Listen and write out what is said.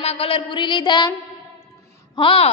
Colour પૂરી લીધા? હા.